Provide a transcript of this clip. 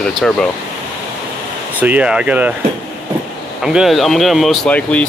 The turbo. So yeah, I'm gonna most likely